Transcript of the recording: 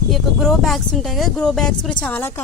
ఈ యొక్క grow bags ఉంటాయి కదా, గ్రో బ్యాగ్స్ కూడా చాలా.